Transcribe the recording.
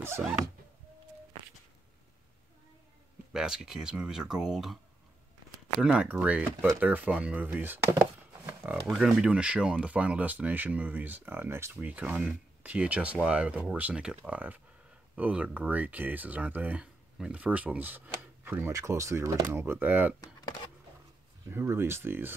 Basket Case movies are gold. They're not great, but they're fun movies. We're going to be doing a show on the Final Destination movies next week on THS Live, the Horror Syndicate Live. Those are great cases, aren't they? I mean, the first one's pretty much close to the original, but that... Who released these?